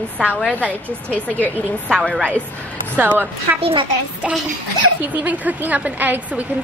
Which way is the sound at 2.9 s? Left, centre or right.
Right.